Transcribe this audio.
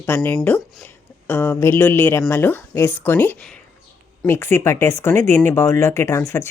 12 వెల్లుల్లి రెమ్మలు వేసుకొని మిక్సీ పట్టేసుకొని దీన్ని బౌల్లోకి ట్రాన్స్ఫర్.